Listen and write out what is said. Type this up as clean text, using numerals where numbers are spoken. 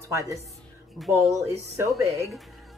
That's why this bowl is so big.